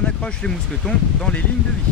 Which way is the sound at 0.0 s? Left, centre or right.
Centre.